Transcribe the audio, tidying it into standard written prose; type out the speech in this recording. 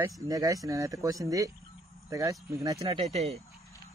ఇన్నే గైస్ నేనైతే కోసింది. గైస్ మీకు నచ్చినట్టయితే.